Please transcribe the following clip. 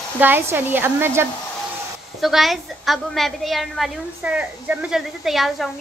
Guys चलिए अब मैं जब तो गाइस अब मैं भी तैयार होने वाली हूँ। सर जब मैं जल्दी से तैयार हो जाऊँगी।